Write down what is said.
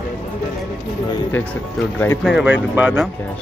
देख सकते हो ड्राई कितने का भाई बादाम?